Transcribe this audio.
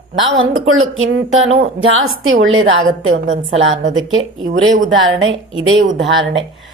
ನಾವು ಅಂದ್ಕೊಳ್ಳೋಕ್ಕಿಂತನೂ ಜಾಸ್ತಿ ಒಳ್ಳೇದಾಗತ್ತೆ ಒಂದೊಂದು ಸಲ ಅನ್ನೋದಕ್ಕೆ ಇವರೇ ಉದಾಹರಣೆ, ಇದೇ ಉದಾಹರಣೆ.